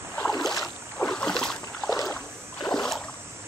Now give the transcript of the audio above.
(no speech)